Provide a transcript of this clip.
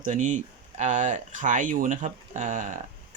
ตัวนี้ ขายอยู่นะครับ